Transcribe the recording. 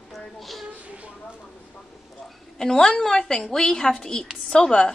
And one more thing, we have to eat soba.